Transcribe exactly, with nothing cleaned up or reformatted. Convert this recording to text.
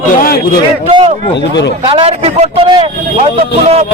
কিন্তু কালের বিবর্তনে হয়তো কোনো।